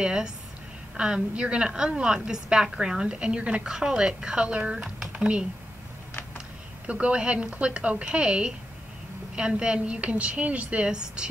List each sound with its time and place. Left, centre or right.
0.0 s a woman's voice: centre
6.9 s a woman's voice: right